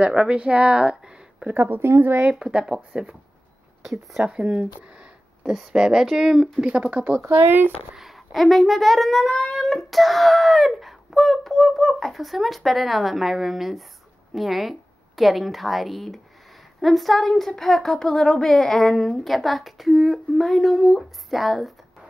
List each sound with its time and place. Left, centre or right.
0.0 s speech: centre
1.5 s speech: right
2.3 s speech: centre
4.2 s speech: right
4.8 s a sound: right
5.5 s speech: centre
6.6 s speech: right
7.2 s speech: right
7.9 s a sound: centre
8.3 s a woman's voice: centre